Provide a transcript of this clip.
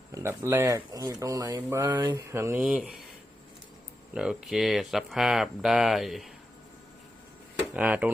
อันดับแรกมีตรงไหนบ้างอันนี้ โอเค สภาพได้ ตรง